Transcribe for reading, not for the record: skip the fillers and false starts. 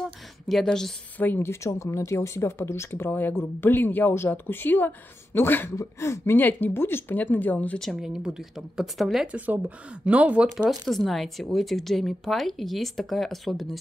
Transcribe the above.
Я даже своим девчонкам, но это я у себя в подружке брала, я говорю, блин, я уже откусила, ну, как бы, менять не будешь, понятное дело, ну, зачем, я не буду их там подставлять особо, но вот просто знайте, у этих Джейми Пай есть такая особенность.